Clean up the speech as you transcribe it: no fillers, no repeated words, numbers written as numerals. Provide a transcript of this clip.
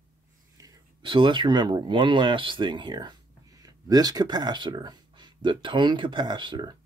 So let's remember one last thing here. This capacitor, the tone capacitor,